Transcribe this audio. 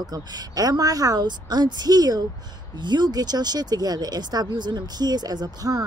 At my house until you get your shit together and stop using them kids as a pawn.